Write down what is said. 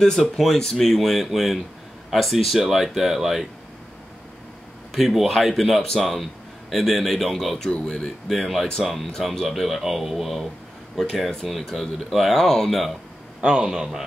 Disappoints me when I see shit like that, like people hyping up something and then they don't go through with it. Then like something comes up, they're like, oh well, we're canceling it because of it. Like, I don't know, man.